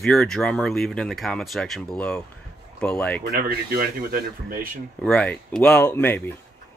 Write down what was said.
If you're a drummer, leave it in the comment section below. But like, we're never going to do anything with that information. Right. Well, maybe.